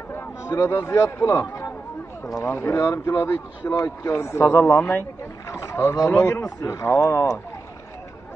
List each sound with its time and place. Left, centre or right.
0.1 s speech: left
2.4 s speech: left
2.8 s speech: left
3.2 s speech: left
3.7 s speech: left
4.1 s speech: left
5.5 s speech: left